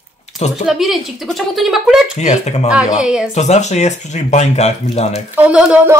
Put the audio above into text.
To labiryncik, tylko czemu tu nie ma kuleczki? Jest taka mała biała. A, nie jest. To zawsze jest przy tych bańkach mydlanych. O, no, no, no.